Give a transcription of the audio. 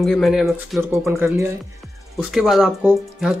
मैंने MX player को open कर लिया है। उसके बाद आपको यहाँ।